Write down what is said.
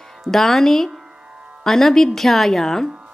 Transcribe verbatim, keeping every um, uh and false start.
Dane anabidhyaya.